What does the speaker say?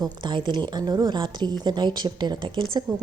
ಹೋಗ್ತಾ ಇದ್ದೀನಿ ಅನ್ನೋರು ರಾತ್ರಿ ಈಗ ನೈಟ್ ಶಿಫ್ಟ್ ಇರುತ್ತೆ, ಕೆಲಸಕ್ಕೆ.